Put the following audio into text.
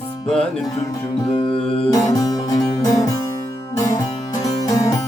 Benim türkümde.